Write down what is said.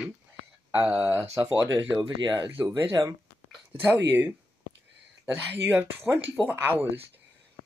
So I thought I'd do this little video to tell you that you have 24 hours.